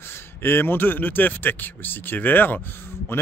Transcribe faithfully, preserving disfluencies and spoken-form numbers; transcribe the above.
Et mon E T F Tech aussi qui est vert. On a